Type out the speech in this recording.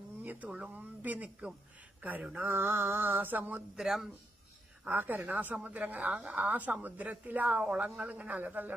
തുളുമ്പി നിൽക്കും. കരുണാസമുദ്രം. ആ കരുണാസമുദ്രം, ആ സമുദ്രത്തിലെ ആ ഓളങ്ങൾ ഇങ്ങനെ അലതല്ല.